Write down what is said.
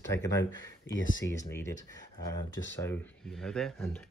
Take a note, ESC is needed, just so you know there. And